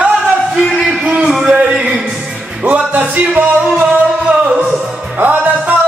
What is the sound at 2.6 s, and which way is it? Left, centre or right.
Music, right.